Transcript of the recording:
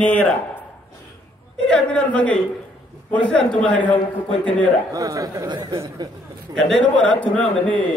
Neera. Iri ya bine alfagey, boro si hantum hari haw ka koy ka neera. Kala day da bora tun a ma ne,